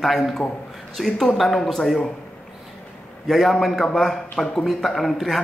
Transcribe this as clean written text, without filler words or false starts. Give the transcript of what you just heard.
Kikitain ko. So ito, tanong ko sa iyo. Yayaman ka ba pag kumita ka ng